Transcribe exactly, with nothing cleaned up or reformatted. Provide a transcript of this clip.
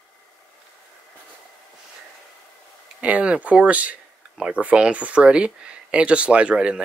And of course, microphone for Freddy, and it just slides right in there.